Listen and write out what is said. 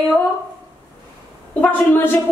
Yo? Ou pa jwenn manje pou.